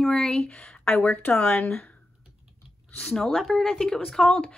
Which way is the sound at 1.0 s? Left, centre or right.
Left.